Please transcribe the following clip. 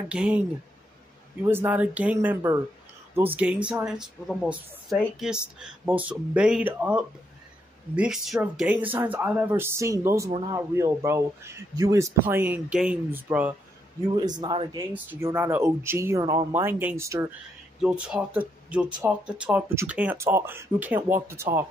Gang. You is not a gang member. Those gang signs were the most fakest, most made up mixture of gang signs I've ever seen. Those were not real, bro. You is playing games, bro. You is not a gangster. You're not an OG. You're an online gangster. You'll talk the talk, but you can't talk. You can't walk the talk.